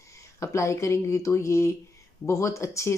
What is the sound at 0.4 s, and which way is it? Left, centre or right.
Speech, left.